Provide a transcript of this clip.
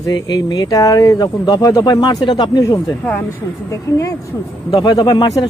যে এই মেয়েটার যখন দফায় দফায় মারছে, এটা তো আপনিও শুনছেন? হ্যাঁ, আমি শুনছি, দেখে নিয়ে শুনছি। দফায় দফায় মারছে, এটা।